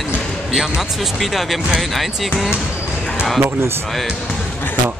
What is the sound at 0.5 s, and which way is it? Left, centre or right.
Speech, centre.